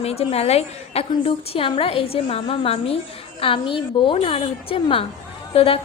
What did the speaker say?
এই যে মেলায় এখন ঢুকছি আমরা, এই যে মামা মামি, আমি, বোন আর হচ্ছে মা। তো দেখো।